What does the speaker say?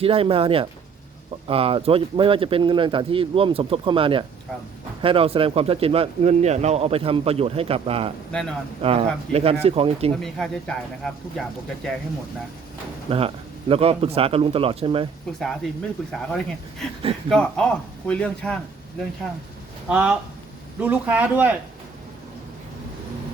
ที่ได้มาเนี่ย สมมติไม่ว่าจะเป็นเงินต่างๆที่ร่วมสมทบเข้ามาเนี่ย ครับ ให้เราแสดงความชัดเจนว่าเงินเนี่ยเราเอาไปทำประโยชน์ให้กับ แน่นอน ในการซื้อของจริง ไม่มีค่าใช้จ่ายนะครับ ทุกอย่างผมจะแจงให้หมดนะ ๆนะฮะแล้วก็ปรึกษากับลุงตลอดใช่ไหม ปรึกษาสิไม่ปรึกษาเขาได้ไง ก็อ๋อคุยเรื่องช่าง ดูลูกค้าด้วย